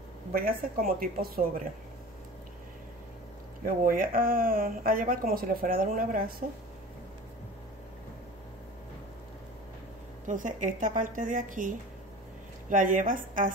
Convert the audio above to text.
Voy a hacer como tipo sobre. Le voy a llevar como si le fuera a dar un abrazo. Entonces esta parte de aquí la llevas.